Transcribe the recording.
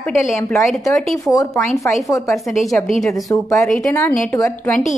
Capital employed 34.54% அப்படின்றது super. Return on net worth 20.